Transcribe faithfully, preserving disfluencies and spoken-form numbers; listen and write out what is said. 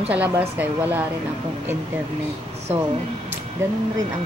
Sa labas kay wala rin akong internet. So, ganun rin ang